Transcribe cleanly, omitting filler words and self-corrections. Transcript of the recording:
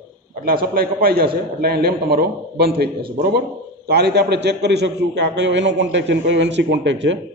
એટલે આ સપ્લાય કપાઈ જશે, એટલે અહીં લેમ્પ તમારો બંધ થઈ જશે, બરોબર? તો આ રીતે આપણે ચેક કરી શકશું કે આ કયો એનો કોન્ટેક્ટ છે અને કયો એનસી કોન્ટેક્ટ છે.